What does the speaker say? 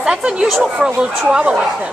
That's unusual for a little Chihuahua like this.